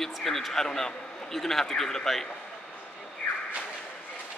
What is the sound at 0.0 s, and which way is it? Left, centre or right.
A man's voice, centre.